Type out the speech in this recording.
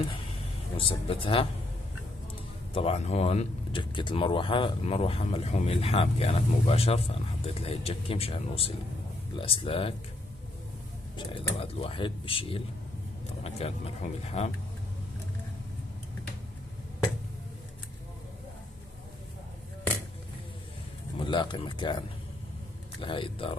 ونثبتها. طبعا هون جكة المروحة، المروحة ملحومة الحام كانت مباشر، فأنا حطيت لها الجكة مشان نوصل الأسلاك، مشان إذا راد الواحد بشيل. طبعا كانت ملحومة الحام. ونلاقي مكان لهاي الدارة.